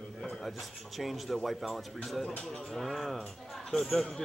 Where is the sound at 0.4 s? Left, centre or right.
Centre.